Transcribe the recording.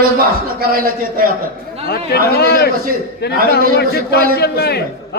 भाषण करायलाच येत आहे आता. आम्ही त्याच्यापाशी कॉलेज.